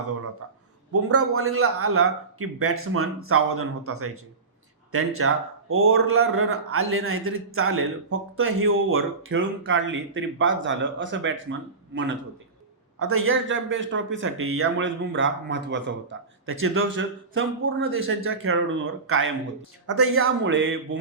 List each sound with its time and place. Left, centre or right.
1.0 s speech: right
13.0 s speech: right